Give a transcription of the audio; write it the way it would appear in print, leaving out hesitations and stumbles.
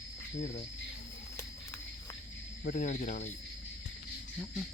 തീർത്തേ വീട്ടിൽ ഞാൻ അടിച്ചു തരാം.